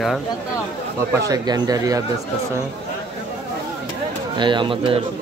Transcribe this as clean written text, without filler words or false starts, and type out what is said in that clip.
ওপাশে গেন্ডারিয়া বেচতেছে। এই আমাদের।